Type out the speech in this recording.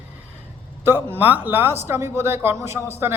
তো লাস্ট আমি বোধহয় কর্মসংস্থানে।